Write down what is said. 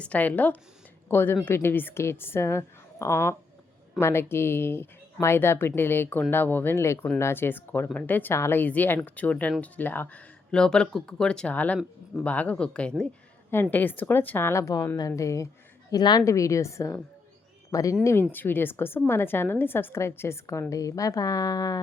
స్టైల్లో గోధుమ పిండి బిస్కెట్స్ మనకి మైదా పిండి లేకుండా, ఓవెన్ లేకుండా చేసుకోవడం అంటే చాలా ఈజీ. అండ్ చూడడానికి లోపల కుక్ కూడా చాలా బాగా కుక్ అయింది. అండ్ టేస్ట్ కూడా చాలా బాగుందండి. ఇలాంటి వీడియోస్ మరిన్ని మంచి వీడియోస్ కోసం మన ఛానల్ని సబ్స్క్రైబ్ చేసుకోండి. Bye bye.